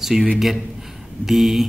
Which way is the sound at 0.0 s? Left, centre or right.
Centre.